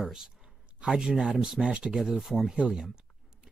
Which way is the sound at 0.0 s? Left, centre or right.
Centre.